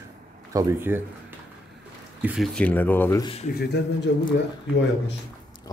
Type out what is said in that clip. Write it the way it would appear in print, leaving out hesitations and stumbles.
Tabii ki ifrit cinleri olabilir. İfritler bence buraya yuva yapmış.